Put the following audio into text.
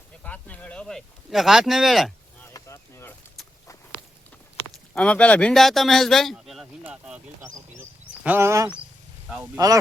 એક હાથને વેળે હો ભાઈ. એક હાથને વેળે. હા, એક હાથને વેળે. આમાં પેલા ભીંડા હતા મહેશભાઈ? પેલા ભીંડા હતા, ગિલકા સોંપી દો. હા. હાલો.